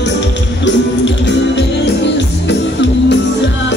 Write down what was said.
Nunca me dejes.